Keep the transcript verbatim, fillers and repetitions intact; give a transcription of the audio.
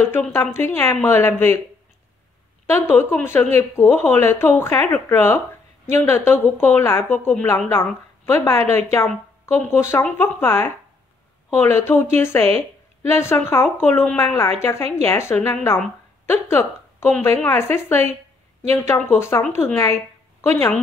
Trung tâm Thúy Nga mời làm việc. Tên tuổi cùng sự nghiệp của Hồ Lệ Thu khá rực rỡ, nhưng đời tư của cô lại vô cùng lận đận với ba đời chồng cùng cuộc sống vất vả. Hồ Lệ Thu chia sẻ, lên sân khấu cô luôn mang lại cho khán giả sự năng động, tích cực cùng vẻ ngoài sexy. Nhưng trong cuộc sống thường ngày, cô nhận.